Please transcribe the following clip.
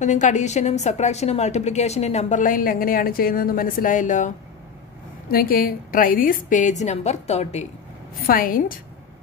അപ്പോൾ നിങ്ങൾക്ക് അഡീഷനും സബ്ട്രാക്ഷനും മൾട്ടിപ്ലിക്കേഷനും നമ്പർ ലൈനിൽ എങ്ങനെയാണ് ചെയ്യുന്നതെന്ന് മനസ്സിലായല്ലോ. നോക്കിയേ, try these page number 30. Find.